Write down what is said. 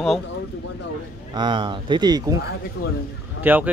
Không? Từ ban đầu đấy. À, thế thì cũng Cái chùa này. Theo cái.